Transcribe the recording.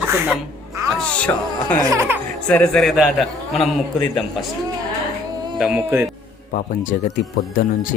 కుందాం. అయ్యో, సరే సరే దాదా, మనం ముక్కు దిద్దాం ఫస్ట్. దా ముక్కు. పాపం జగతి పొద్దు నుంచి.